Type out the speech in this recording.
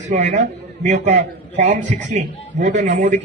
లో అయినా మీ యొక్క ఫామ్ 6 ని ఓటర్ నమోదుకి.